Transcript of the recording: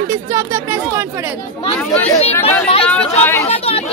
Disturb the press conference.